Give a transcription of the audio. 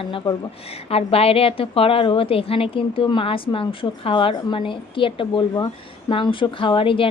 রান্না করব। আর বাইরে এত কড়া রোদ, এখানে কিন্তু মাছ মাংস খাওয়ার মানে কি একটা বলবো, মাংস খাওয়ারই যেন।